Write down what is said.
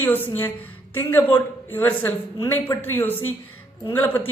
யோசிங்க. Think about yourself. உன்னை பற்றி யோசி, உங்களை பற்றி.